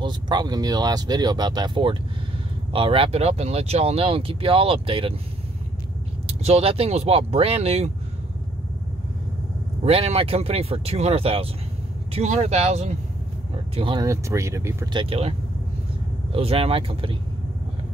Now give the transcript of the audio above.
It's probably gonna be the last video about that Ford. Wrap it up and let y'all know and keep y'all updated. So that thing was bought brand new, ran in my company for 200,000. 200,000 or 203 to be particular. It was ran in my company.